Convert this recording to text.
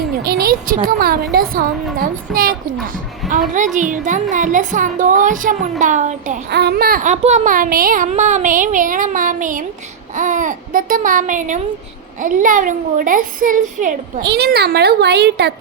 ഇനി ചിക്കമാമന്റെ സ്വന്തം സ്നേഹക്കുഞ്ഞ. അവരുടെ ജീവിതം നല്ല സന്തോഷമുണ്ടാവട്ടെ. അപ്പു അമ്മാമയും അമ്മാമയും വേണമാമയും ദത്തമാമനും എല്ലാവരും കൂടെ സെൽഫി എടുപ്പ്. ഇനി നമ്മൾ വൈകിട്ട്.